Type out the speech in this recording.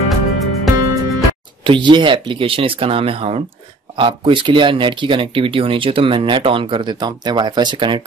तो ये है एप्लीकेशन, इसका नाम है हाउंड। आपको इसके लिए नेट की कनेक्टिविटी होनी चाहिए, तो मैं नेट ऑन कर देता हूँ, अपने वाईफाई से कनेक्ट।